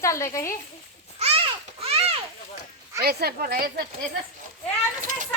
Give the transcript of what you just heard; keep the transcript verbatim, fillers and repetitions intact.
चाललंय काही? ए सर, ए सर, ए सर.